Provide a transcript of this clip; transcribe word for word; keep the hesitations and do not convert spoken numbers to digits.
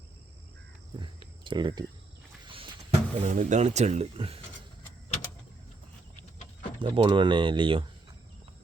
ചെള്ള് കിട്ടി. അതാണ്, ഇതാണ് ചെള്ള്. ഇതാ പോണു വേണേ ലിയോ.